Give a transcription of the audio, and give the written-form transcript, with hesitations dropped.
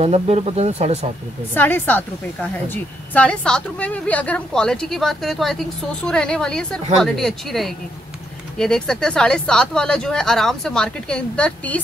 90 रुपये तो 7.5 रुपये का। 7.5 रुपए का है जी। 7.5 रुपए में भी अगर हम क्वालिटी की बात करें तो I think 100 रहने वाली है सर, क्वालिटी अच्छी रहेगी। ये देख सकते हैं 7.5 वाला जो है आराम से मार्केट के अंदर 30।